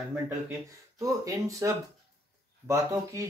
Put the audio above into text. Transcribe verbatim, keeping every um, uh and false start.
Environmental के। तो इन सब बातों की।